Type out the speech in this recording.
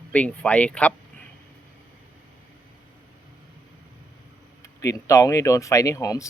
ปิ้งไฟครับ กลิ่นตองนี่โดนไฟนี่หอม